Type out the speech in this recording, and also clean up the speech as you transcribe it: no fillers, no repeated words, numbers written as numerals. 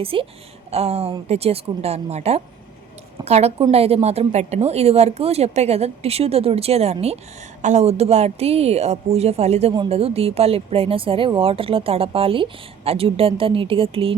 తెచ్చేసుకుంటా అనమాట. కడగకుండా అయితే మాత్రం పెట్టను. ఇది వరకు చెప్పే కదా టిష్యూతో తుడిచేదాన్ని. అలా వద్దు భారతి, పూజ ఫలితం ఉండదు. దీపాలు ఎప్పుడైనా సరే వాటర్లో తడపాలి, ఆ జిడ్డంతా నీట్గా క్లీన్.